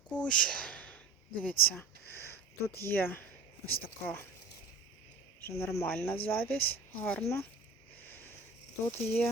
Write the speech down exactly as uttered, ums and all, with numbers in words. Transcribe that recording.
Кущ. Дивіться, тут є ось така вже нормальна завість, гарна. Тут є.